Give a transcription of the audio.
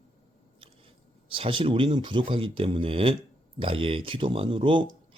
사실 우리는 부족하기 때문에 나의 기도만으로